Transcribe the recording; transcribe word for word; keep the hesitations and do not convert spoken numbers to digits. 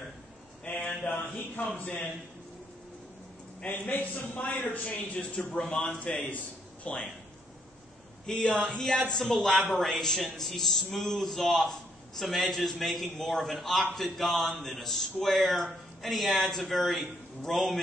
And uh, he comes in and makes some minor changes to Bramante's plan. He, uh, he adds some elaborations. He smooths off some edges, making more of an octagon than a square, and he adds a very Roman